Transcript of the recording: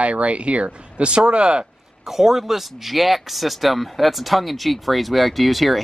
right here. The sort of cordless jack system, that's a tongue-in-cheek phrase we like to use here at